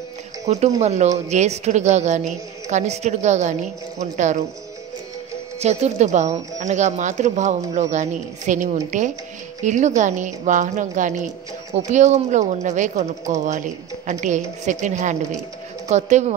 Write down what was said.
కుటుంబంలో జ్యేష్ఠుడిగా కానీ కనిష్ఠుడిగా కానీ ఉంటారు. చతుర్థ భావం అనగా మాతృభావంలో కానీ శని ఉంటే ఇల్లు కానీ వాహనం కానీ ఉపయోగంలో ఉన్నవే కొనుక్కోవాలి. అంటే సెకండ్ హ్యాండ్వి, కొత్తవి.